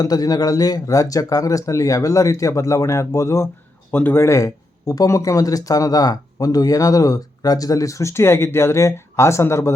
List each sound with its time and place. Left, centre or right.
0.0 s speech: left